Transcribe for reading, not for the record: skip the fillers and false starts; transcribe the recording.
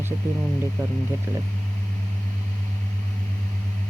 असे तीन उंडे करून घेतले.